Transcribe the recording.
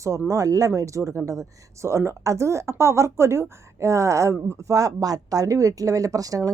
സ്വർണ്ണമല്ല മേടിച്ചു കൊടുക്കേണ്ടത്. സ്വർണ്ണം അത് അപ്പോൾ അവർക്കൊരു ഇപ്പോൾ ഭർത്താവിന്റെ വീട്ടിലെ വല്ല പ്രശ്നങ്ങളും.